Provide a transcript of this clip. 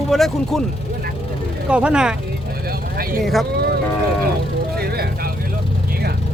บ่เลยคุณ 9,500นี่ครับ